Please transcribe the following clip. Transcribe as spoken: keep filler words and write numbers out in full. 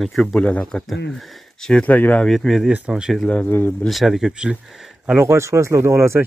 Ko'p bo'ladi haqiqatdan. Shvedlarga baribir yetmaydi, eston shvedlarni bilishadi ko'pchilik. Aloqa chiqasizlar, xudo xohlasa.